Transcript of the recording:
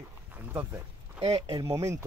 Entonces, es el momento.